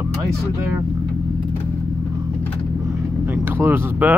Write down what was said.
Nicely there. And closes back.